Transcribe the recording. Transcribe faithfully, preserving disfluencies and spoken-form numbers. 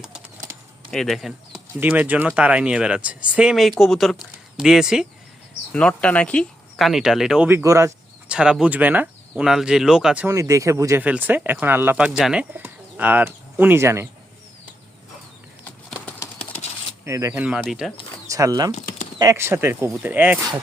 এই দেখেন, ডিমের জন্য তারাই নিয়ে বেড়াচ্ছে। সেম এই কবুতর দিয়েছি, নটটা নাকি কানিটাল, এটা অভিজ্ঞরা ছাড়া বুঝবে না। ওনার যে লোক আছে উনি দেখে বুঝে ফেলছে, এখন আল্লাহ পাক জানে আর উনি জানে। এই দেখেন মাদিটা ছাড়লাম, একসাথে কবুতর একসাথে।